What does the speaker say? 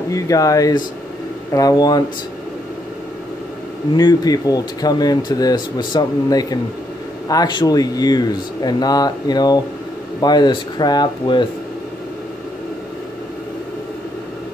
You guys, and I want new people to come into this with something they can actually use and not, you know, buy this crap with.